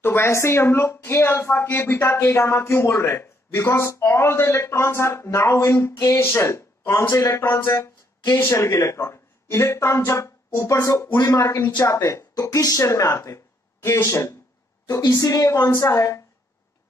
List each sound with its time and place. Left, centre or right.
0.0 s speech: left
12.8 s speech: left
14.0 s speech: left
15.1 s a woman's voice: left
15.5 s speech: left
15.8 s speech: left